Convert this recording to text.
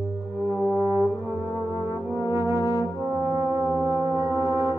(no speech)